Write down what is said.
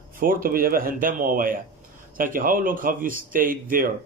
For tu bêje ve hinde mawe ye. Sanki how long have you stayed there?